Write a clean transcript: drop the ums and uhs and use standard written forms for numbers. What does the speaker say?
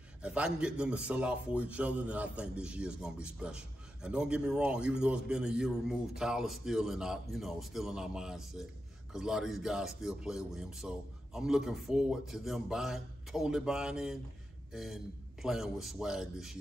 If I can get them to sell out for each other, then I think this year is going to be special. And don't get me wrong, even though it's been a year removed, Tyler's still in our mindset, because a lot of these guys still play with him. So I'm looking forward to them totally buying in and playing with swag this year.